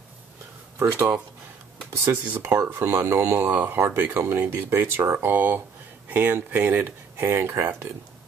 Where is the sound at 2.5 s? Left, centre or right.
Right.